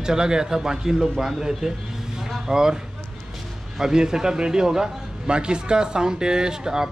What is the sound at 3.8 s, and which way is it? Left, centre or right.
Speech, centre.